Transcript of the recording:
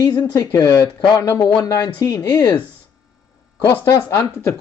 Season ticket, card number 119 is Kostas.